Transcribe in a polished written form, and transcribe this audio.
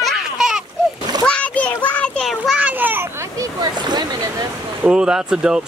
Water, water, water. I think we're swimming in this one. Oh, that's a dope